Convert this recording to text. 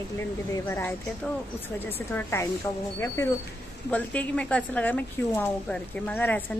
के लिए उनके देवर आए थे, तो उस वजह से थोड़ा टाइम का वो हो गया। फिर बोलती है कि मेरे को ऐसा लगा मैं क्यों आऊँ करके, मगर ऐसा।